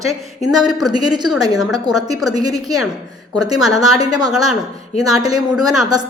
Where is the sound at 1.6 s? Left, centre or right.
Centre.